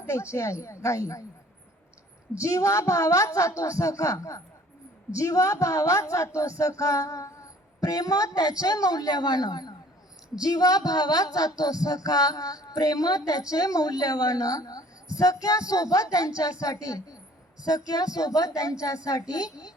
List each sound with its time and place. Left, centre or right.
0.0 s a woman's voice: left
2.4 s a woman's voice: left